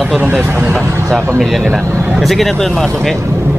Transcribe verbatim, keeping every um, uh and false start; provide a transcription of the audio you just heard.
Tulong tayo sa kanila, sa pamilya nila. Kasi ganito yun mga suki.